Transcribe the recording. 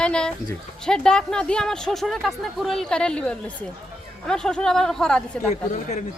না, সে ডাক না দিয়ে আমার শ্বশুরের কাছ থেকে কুড়ুল করে লিবে লইছে। আমার শ্বশুর আবার হরা দিছে।